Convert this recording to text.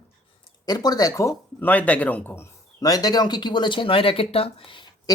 এরপরে দেখো নয়ের দাগের অঙ্ক। নয়ের দাগের অঙ্কে কী বলেছে? নয়ের একেরটা।